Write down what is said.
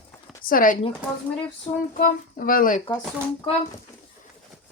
Середніх розмірів сумка, велика сумка.